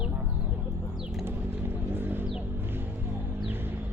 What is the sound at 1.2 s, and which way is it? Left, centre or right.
Vehicle, right.